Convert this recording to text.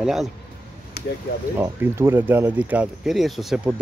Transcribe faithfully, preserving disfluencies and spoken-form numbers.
Olhada. Quer que abre? Ó, pintura dela de casa. Queria, se você puder.